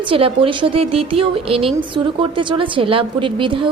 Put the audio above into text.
জেলা পরিষদের দ্বিতীয় ইনিংস শুরু করতে চলেছে লাভপুরের বিধায়ক।